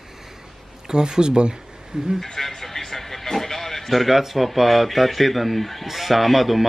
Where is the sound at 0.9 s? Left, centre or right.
Right.